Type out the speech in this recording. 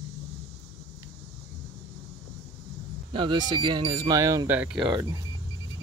Now this again is my own backyard.